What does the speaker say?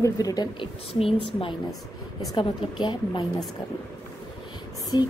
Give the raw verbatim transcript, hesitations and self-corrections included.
Will be written, it's means minus. इसका मतलब क्या है? माइनस करना। सी।